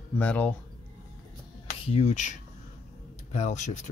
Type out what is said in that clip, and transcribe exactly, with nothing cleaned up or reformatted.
Metal, huge paddle shifter.